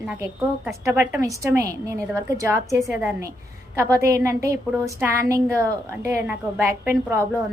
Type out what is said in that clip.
నాకు ఎక్కువ కష్టపడటం ఇష్టమే. నేను ఇదివరకు జాబ్ చేసేదాన్ని. కాకపోతే ఏంటంటే ఇప్పుడు స్టాండింగ్ అంటే నాకు back pain problem.